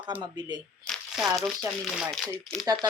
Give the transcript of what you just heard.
Baka mabili sa Russia Mini Mart. So, itatabi.